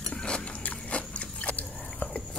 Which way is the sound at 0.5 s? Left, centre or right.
Left.